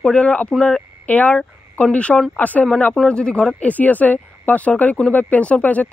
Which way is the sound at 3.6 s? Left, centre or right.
Left.